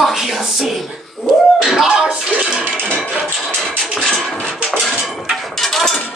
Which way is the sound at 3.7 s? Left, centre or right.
Left.